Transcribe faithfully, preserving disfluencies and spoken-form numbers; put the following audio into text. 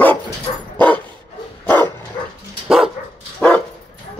(no speech)